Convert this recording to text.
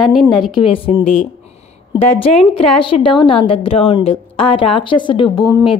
దాన్ని నరికివేసింది. The giant crashed down on the ground. ఆ రాక్షసుడు భూమి మీద.